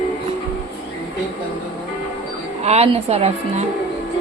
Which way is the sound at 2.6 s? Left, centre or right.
Right.